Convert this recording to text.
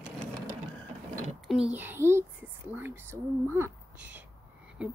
And he hates his slime so much. And